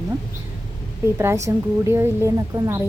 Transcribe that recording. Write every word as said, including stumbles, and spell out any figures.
അപ്പോൾ ഈ പ്രാവശ്യം കൂടിയോ ഇല്ലേന്നൊക്കെ ഒന്ന് അറിയാം.